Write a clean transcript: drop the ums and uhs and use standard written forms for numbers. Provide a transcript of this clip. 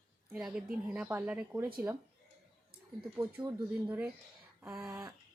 এর আগের দিন হেনা পার্লারে করেছিলাম, কিন্তু প্রচুর দুদিন ধরে।